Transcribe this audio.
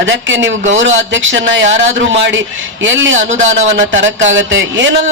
ಅದಕ್ಕೆ ನೀವು ಗೌರವ ಅಧ್ಯಕ್ಷನ ಯಾರಾದ್ರೂ ಮಾಡಿ ಎಲ್ಲಿ ಅನುದಾನವನ್ನ ತರಕ್ಕಾಗತ್ತೆ, ಏನೆಲ್ಲ.